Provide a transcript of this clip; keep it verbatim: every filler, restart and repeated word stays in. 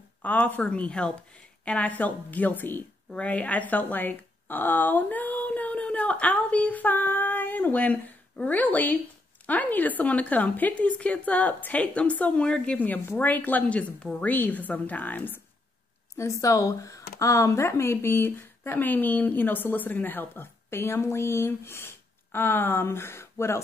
Offer me help. And I felt guilty, right? I felt like, oh, no, no, no, no, I'll be fine. When really I needed someone to come pick these kids up, take them somewhere, give me a break, let me just breathe sometimes. And so, um, that may be, that may mean, you know, soliciting the help of family. Um, what else?